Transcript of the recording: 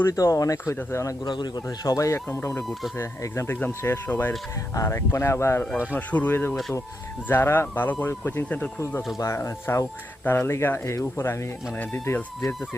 তো অনেক হইতাছে, অনেক ঘোরাঘুরি করতেছে সবাই, এখন মোটামুটি ঘুরতেছে, এক্সাম টেক্সাম শেষ সবাই, আর এক্ষণে আবার পড়াশোনা শুরু হয়ে যাবে। তো যারা ভালো করে কোচিং সেন্টার খুঁজতেছো বা চাও, তারা লিগা এই উপরে আমি মানে ডিটেলস দিয়ে দিতেছি।